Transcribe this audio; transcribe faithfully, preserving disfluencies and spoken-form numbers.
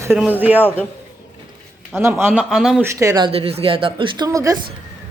Kırmızıyı aldım. Anam ana, anam uçtu herhalde rüzgardan. Uçtun mu kız?